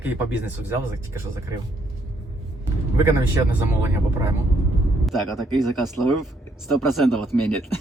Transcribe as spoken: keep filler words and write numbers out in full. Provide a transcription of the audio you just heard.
Такий по бізнесу взяв, за- тільки що закрив. Виконав ще одне замовлення по прайму. Так, а такий заказ словив, сто процентов отменят.